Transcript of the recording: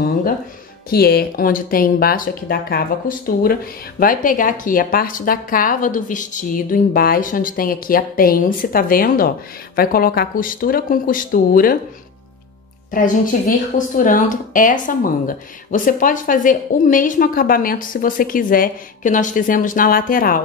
Manga, que é onde tem embaixo aqui da cava a costura. Vai pegar aqui a parte da cava do vestido, embaixo, onde tem aqui a pence, tá vendo, ó? Vai colocar costura com costura pra gente vir costurando essa manga. Você pode fazer o mesmo acabamento, se você quiser, que nós fizemos na lateral.